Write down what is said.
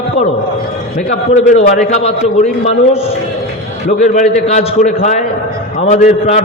করো, মেকআপ করে বেরো। আর রেখা পাত্র গরিব মানুষ, লোকের বাড়িতে কাজ করে খায়। আমাদের।